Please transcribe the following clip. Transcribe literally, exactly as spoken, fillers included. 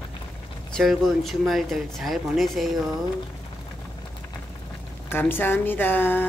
즐거운 주말들 잘 보내세요. 감사합니다.